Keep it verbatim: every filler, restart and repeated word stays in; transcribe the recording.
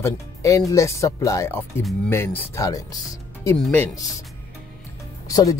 An endless supply of immense talents. Immense. So the